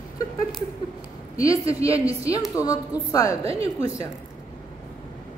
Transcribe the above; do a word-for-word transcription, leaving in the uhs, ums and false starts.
Если я не съем, то он откусает, да, Никуся?